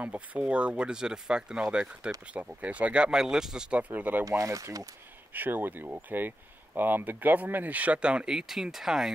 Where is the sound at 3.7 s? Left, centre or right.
Right.